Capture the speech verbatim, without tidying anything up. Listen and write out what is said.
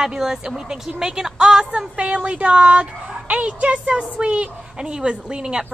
Fabulous, and we think he'd make an awesome family dog, and he's just so sweet. And he was leaning up for